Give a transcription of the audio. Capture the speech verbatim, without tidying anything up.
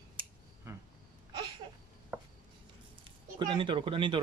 ꯎꯝ ꯈꯨꯠ ꯑꯅꯤ ꯇꯧꯔꯣ, ꯈꯨꯠ ꯑꯅꯤ ꯇꯧꯔꯣ꯫